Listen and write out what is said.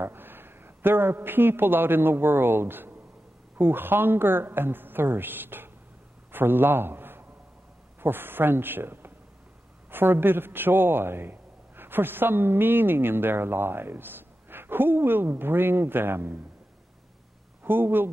There are people out in the world who hunger and thirst for love, for friendship, for a bit of joy, for some meaning in their lives. Who will bring them? Who will